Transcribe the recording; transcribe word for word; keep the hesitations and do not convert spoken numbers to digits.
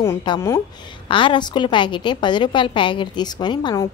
ఉంటాము. ఆ రస్కుల ప్యాకెటే పది రూపాయల ప్యాకెట్ తీసుకొని మనం.